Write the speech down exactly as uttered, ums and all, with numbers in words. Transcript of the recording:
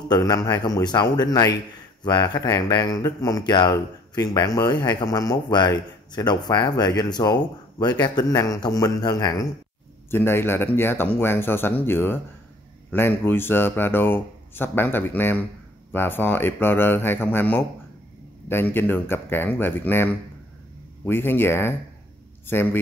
Từ năm hai không một sáu đến nay và khách hàng đang rất mong chờ phiên bản mới hai không hai mốt về sẽ đột phá về doanh số với các tính năng thông minh hơn hẳn. Trên đây là đánh giá tổng quan so sánh giữa Land Cruiser Prado sắp bán tại Việt Nam và Ford Explorer hai không hai mốt đang trên đường cập cảng về Việt Nam. Quý khán giả xem video.